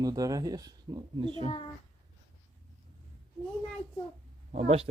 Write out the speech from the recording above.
Ну дороге ж, ну нічого. Да. Не знаю. А бачите,